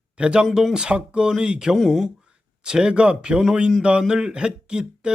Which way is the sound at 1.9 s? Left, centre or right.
Centre.